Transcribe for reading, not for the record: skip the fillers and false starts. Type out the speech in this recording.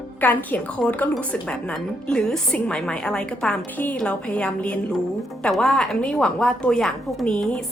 การเขียนโค้ดก็รู้สึกแบบนั้น หรือสิ่งใหม่ ๆ อะไรก็ตามที่เราพยายามเรียนรู้ แต่ว่าเอมลี่หวังว่าตัวอย่างพวกนี้